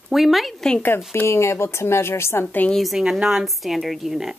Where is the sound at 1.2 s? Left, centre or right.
Left.